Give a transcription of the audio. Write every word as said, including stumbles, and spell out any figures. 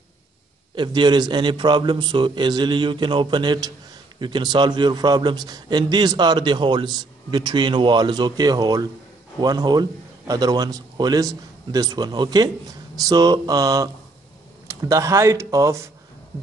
If there is any problem, so easily you can open it, you can solve your problems. And these are the holes between walls. Okay, hole, one hole, other one's hole is this one. Okay, so uh, the height of